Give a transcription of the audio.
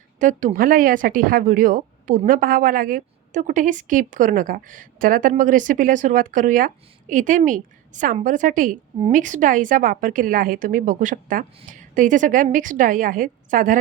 तर तुम्हाला यासाठी हा व्हिडिओ पूर्ण पाहावा लागेल, तर कुठेही स्किप करू नका. चला तर मग रेसिपीला सुरुवात करूया. इथे मी सांबरसाठी मिक्स डाळीचा वापर केलेला आहे, तुम्ही बघू शकता. तर इथे सगळ्या मिक्स डाळी आहेत. साधारण.